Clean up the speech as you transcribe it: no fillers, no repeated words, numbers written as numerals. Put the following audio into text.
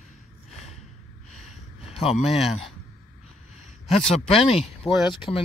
Oh man, that's a penny. Boy, that's coming.